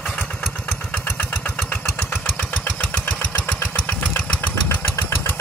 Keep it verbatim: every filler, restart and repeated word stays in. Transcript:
(no speech)